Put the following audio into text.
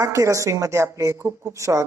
की रसोईमध्ये आपले खूप खूप स्वागत.